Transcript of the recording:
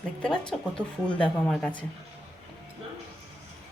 দেখতে পাচ্ছ কত ফুল দেখো আমার কাছে।